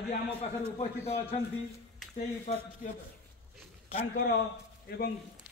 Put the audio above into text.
ଆଜି ଆମ ପାଖରେ ଉପସ୍ଥିତ ଅଛନ୍ତି ସେଇ ତାଙ୍କର ଏବଂ।